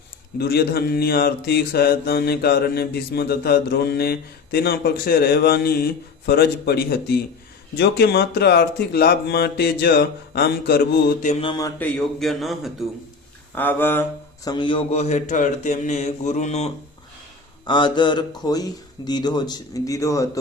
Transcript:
દુર્યોધનની આર્થિક સહાયતાને કારણે ભીષ્મ તથા દ્રોણને તેના પક્ષે રહેવાની ફરજ પડી હતી. જો કે માત્ર આર્થિક લાભ માટે જ આમ કરવું તેમના માટે યોગ્ય ન હતું. આવા સંયોગો હેઠળ તેમણે ગુરુનો આદર ખોઈ દીધો હતો.